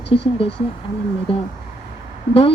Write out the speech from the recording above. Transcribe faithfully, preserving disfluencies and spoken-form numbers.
주신 것이 아닙니다. 너희.